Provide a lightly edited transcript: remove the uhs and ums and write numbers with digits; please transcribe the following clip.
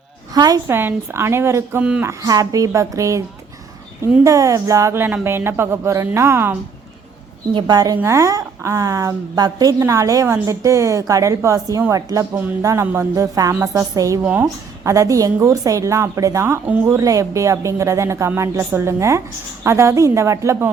Hi friends, அனைவருக்கும் happy Bakrid. இந்த விலாகில் நம்ம என்ன பார்க்க போகிறோம்னா, இங்கே பாருங்கள், பக்ரீத்னாலே வந்துட்டு கடல் பாசியும் வட்டலப்பமும் தான் நம்ம வந்து ஃபேமஸாக செய்வோம். அதாவது எங்கள் ஊர் சைடெலாம் அப்படி தான். உங்கள் ஊரில் எப்படி அப்படிங்கிறத எனக்கு கமெண்ட்டில் சொல்லுங்கள். அதாவது இந்த வட்டலப்பம்.